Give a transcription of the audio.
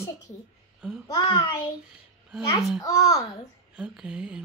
City. Okay. Bye. Bye. That's all. Okay.